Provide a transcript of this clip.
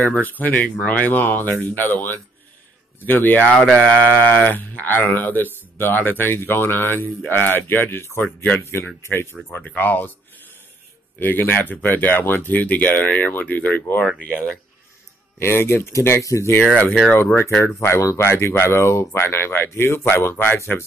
Mercy Clinic, Merle Mall. There's another one. It's going to be out, I don't know, there's a lot of things going on. Judges, of course, the judge is going to trace and record the calls. They're going to have to put 1, 2 together here, 1, 2, 3, 4 together. And get connections here of Harold Rickard, 515-250-5952, 515-7.